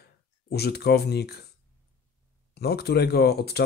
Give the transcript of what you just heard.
Użytkownik, no, którego od czasu